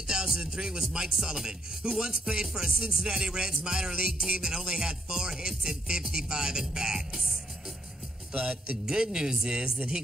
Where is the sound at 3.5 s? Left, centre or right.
Centre.